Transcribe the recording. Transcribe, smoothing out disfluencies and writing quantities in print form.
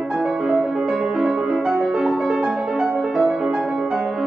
(no speech)